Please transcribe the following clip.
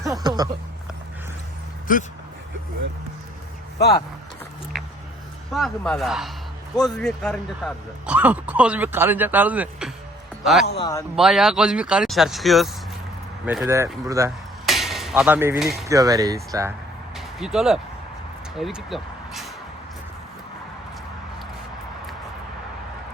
Tut. Bak. Bakın adam. Kozmik karınca tarzı. Kozmik karınca tarzı. Ay, bayağı kozmik karınca. Arkadaşlar çıkıyoruz. Mete de burada. Adam evini kilitliyor be reis la. Git oğlum. Evi kilitliyorum.